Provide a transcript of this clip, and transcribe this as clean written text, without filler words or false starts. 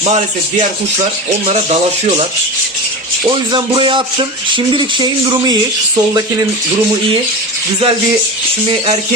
Maalesef diğer kuşlar onlara dalaşıyorlar. O yüzden buraya attım. Şimdilik şeyin durumu iyi. Soldakinin durumu iyi. Güzel bir şimdi erkeği.